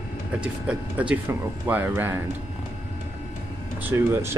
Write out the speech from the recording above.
A different way around to